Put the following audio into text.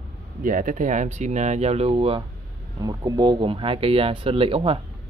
Dạ, tiếp theo em xin giao lưu một combo gồm hai cây sơn liễu ha.